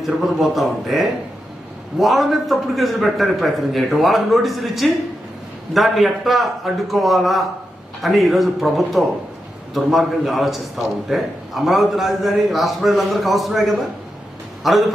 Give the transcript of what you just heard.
తిరుపతి పోతా ఉంటే వాళ్ళ మీద తప్పుడు కేసులు పెట్టడానికి ప్రయత్నం చేయటం, వాళ్ళకి నోటీసులు ఇచ్చి దాన్ని ఎట్లా అడ్డుకోవాలా అని ఈరోజు ప్రభుత్వం దుర్మార్గంగా ఆలోచిస్తూ ఉంటే, అమరావతి రాజధాని రాష్ట్ర ప్రజలందరికీ అవసరమే కదా. ఆ రోజు.